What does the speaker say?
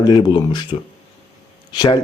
Bulunmuştu. Shell.